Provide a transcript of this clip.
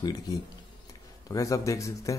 Speed की। तो guys आप देख सकते हैं।